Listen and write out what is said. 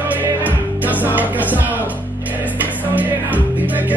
Casao, casao. Dime que.